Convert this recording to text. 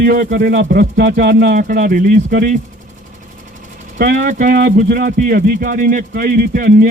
કરેલા ભ્રષ્ટાચારના આંકડા રિલીઝ કરી, કયા કયા ગુજરાતી અધિકારીને કઈ રીતે અન્યાય.